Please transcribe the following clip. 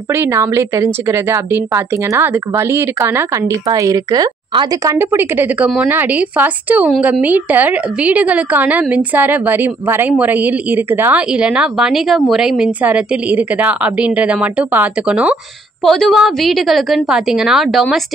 எப்படி நாமளே தெரிஞ்சுக்கிறது அப்படின்னு பார்த்தீங்கன்னா, அதுக்கு வழி இருக்கானா கண்டிப்பாக இருக்குது. அது கண்டுபிடிக்கிறதுக்கு முன்னாடி ஃபஸ்ட்டு உங்கள் மீட்டர் வீடுகளுக்கான மின்சார வரி வரைமுறையில் இருக்குதா இல்லைனா வணிக முறை மின்சாரத்தில் இருக்குதா அப்படின்றத மட்டும் பார்த்துக்கணும். பொதுவாக வீடுகளுக்குன்னு பார்த்தீங்கன்னா டொமஸ்டிக்.